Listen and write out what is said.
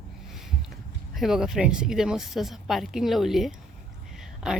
हे बघा फ्रेंड्स, इथे मस्त पार्किंग लावली आहे. आणि.